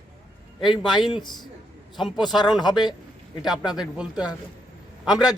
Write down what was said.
এই মাইন্স সম্প্রসারণ হবে, এটা আপনাদের বলতে হবে। আমরা।